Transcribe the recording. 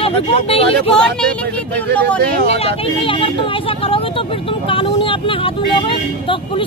Report नहीं लिखी थी उन लोगों ने। अगर तुम ऐसा करोगे तो फिर तुम कानूनी अपने हाथ में लोगे तो पुलिस।